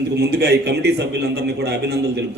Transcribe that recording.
ముందుగా ఈ కమిటీ సభ్యులందరినీ కూడా అభినందనలు తెలుపుతాను.